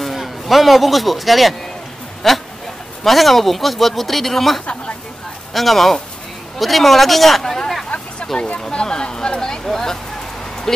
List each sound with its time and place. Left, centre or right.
0.0 s a man's voice: centre
8.3 s speech: left
9.5 s vehicle: centre